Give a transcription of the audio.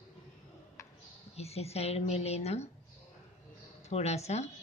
इसे साइड में लेना थोड़ा सा।